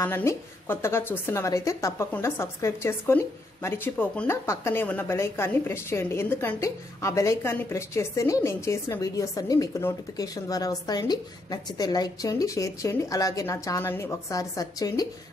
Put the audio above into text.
ఛానల్ని కొత్తగా చూస్తున్న వారైతే తప్పకుండా సబ్స్క్రైబ్ చేసుకొని మరిచిపోకుండా పక్కనే ఉన్న బెలైకాన్ని ప్రెస్ చేయండి. ఎందుకంటే ఆ బెలైకాన్ని ప్రెస్ చేస్తేనే నేను చేసిన వీడియోస్ అన్నీ మీకు నోటిఫికేషన్ ద్వారా వస్తాయండి. నచ్చితే లైక్ చేయండి, షేర్ చేయండి. అలాగే నా ఛానల్ని ఒకసారి సెర్చ్ చేయండి.